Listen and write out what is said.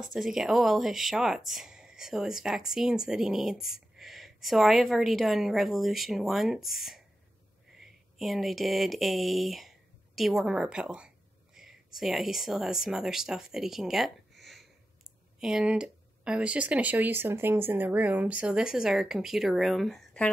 Does he get? Oh, all his shots. So his vaccines that he needs. So I have already done Revolution once, and I did a dewormer pill. So yeah, he still has some other stuff that he can get. And I was just going to show you some things in the room. So this is our computer room. Kind of